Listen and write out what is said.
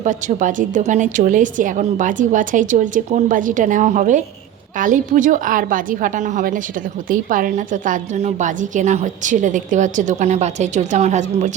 পাচ্ছ বাজির দোকানে চলে এসেছি, এখন বাজি বাছাই চলছে, কোন বাজিটা নেওয়া হবে। কালী পুজো আর বাজি ফাটানো হবে না সেটা তো হতেই পারে না, তো তার জন্য বাজি কেনা হচ্ছিলো। দেখতে পাচ্ছ দোকানে বাছাই চলছে। আমার হাজব্যান্ড বলছে।